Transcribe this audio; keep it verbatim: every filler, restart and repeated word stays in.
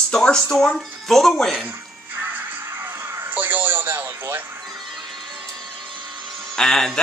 Starstorm for the win! Play goalie on that one, boy. And that.